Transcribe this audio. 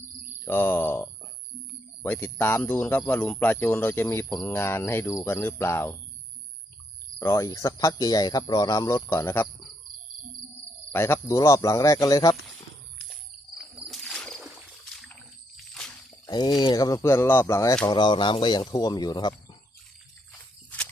ก็ ไว้ติดตามดูนะครับว่าหลุมปลาโจนเราจะมีผลงานให้ดูกันหรือเปล่า รออีกสักพักใหญ่ๆครับ รอน้ำลดก่อนนะครับ ไปครับดูรอบหลังแรกกันเลยครับ นี่ครับเพื่อนๆรอบหลังแรกของเราน้ำก็ยังท่วมอยู่นะครับ